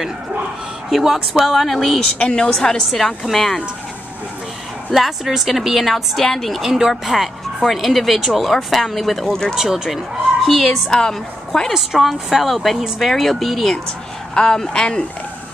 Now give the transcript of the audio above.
He walks well on a leash and knows how to sit on command. Lassiter is going to be an outstanding indoor pet for an individual or family with older children. He is quite a strong fellow, but he's very obedient and